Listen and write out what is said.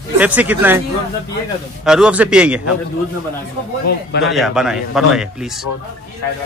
Pepsi कितना है? पिएगा तो रूह अफ़ज़ा पिएंगे हम। दूध में बना के या बनाइए, बनवाइए प्लीज।